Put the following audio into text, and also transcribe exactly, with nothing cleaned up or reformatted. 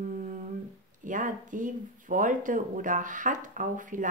Ja, die wollte oder hat auch vielleicht